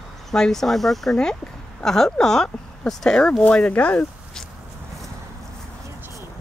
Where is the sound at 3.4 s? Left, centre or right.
Centre.